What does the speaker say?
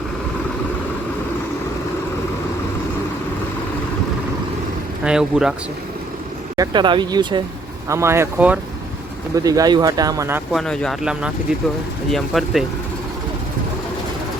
અહીંયા ઊભું રાખશે. ટ્રેક્ટર આવી ગયું છે. આમાં હે ખોર, એ બધી ગાયું હાટે આમાં નાખવાનો. જો આટલામાં નાખી દીધો હોય, હજી આમ ફરતે.